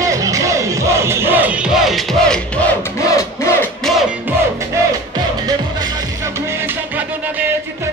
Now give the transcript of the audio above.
Bermuda, camisa, green, estampado na meia de.